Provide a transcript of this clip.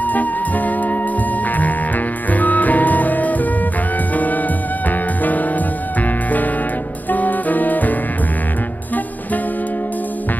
(no speech)